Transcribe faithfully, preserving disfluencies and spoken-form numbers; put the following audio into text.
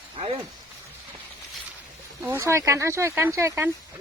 โอ้ช่วยกันเอาช่วยกันช่วยกัน